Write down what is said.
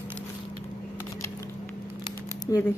ये देखिए।